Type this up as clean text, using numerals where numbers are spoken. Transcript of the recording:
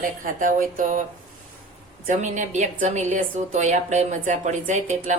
ખાધા હોય તો જમીને બેગ જમી લેશું તો આપણે મજા પડી જાય. તેટલા.